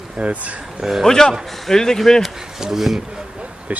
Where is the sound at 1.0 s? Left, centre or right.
Centre.